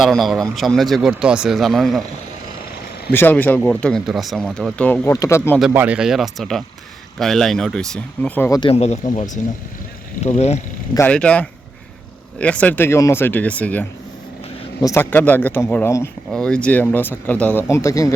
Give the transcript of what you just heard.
ধারণা করাম। সামনে যে গর্ত আছে, জানেন, বিশাল বিশাল গর্ত কিন্তু রাস্তার মাঝে, হয়তো গর্তটার মধ্যে বাড়ি খাইয়া রাস্তাটা গাড়ি লাইন আউট হয়েছে। কোনো ক্ষয়ক্ষতি আমরা দেখতে পারছি না, তবে গাড়িটা এক সাইড থেকে অন্য সাইডে গেছে গিয়া। চাক্কার দাগ দেখতাম পারাম, ওই যে আমরা চাক্কার দাগ অন্তাকিন।